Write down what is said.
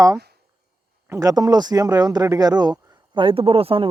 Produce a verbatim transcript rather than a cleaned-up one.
గతంలో సీఎం రేవంత్ రెడ్డి గారు రైతు భరోసాను.